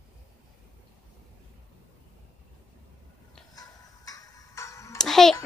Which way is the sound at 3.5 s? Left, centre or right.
Centre.